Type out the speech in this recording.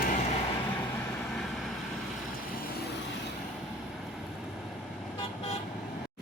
(no speech)